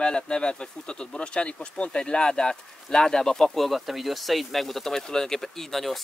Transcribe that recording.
Mellett nevelt vagy futtatott borostyán. Itt most pont egy ládába pakolgattam így össze, így megmutatom, hogy tulajdonképpen így nagyon